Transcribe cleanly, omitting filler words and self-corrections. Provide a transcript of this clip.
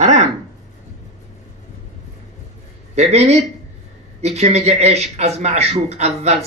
ببینید، این که می‌گه عشق از معشوق اول.